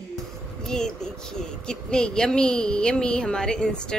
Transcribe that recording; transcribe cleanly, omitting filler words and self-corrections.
ये देखिए कितने यमी यमी हमारे इंस्टेंट।